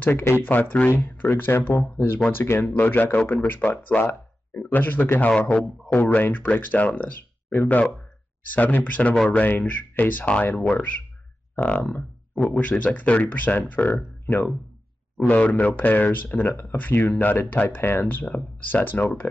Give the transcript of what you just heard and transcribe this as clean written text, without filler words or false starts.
Take 8-5-3 for example. This is once again low jack open versus button flat. And let's just look at how our whole range breaks down on this. We have about 70% of our range ace high and worse, which leaves like 30% for, you know, low to middle pairs, and then a few nutted type hands of sets and overpairs.